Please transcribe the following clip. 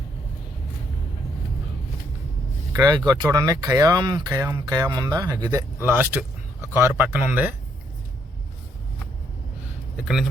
ఇక్కడ చూడండి, Khayyam Khayyam Khayyam ఉందా, ఇదే లాస్ట్ కారు పక్కన ఉంది. ఇక్కడ నుంచి.